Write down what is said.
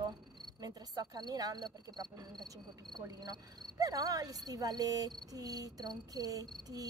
Mentre sto camminando, perché è proprio un 35 piccolino, però gli stivaletti, i tronchetti,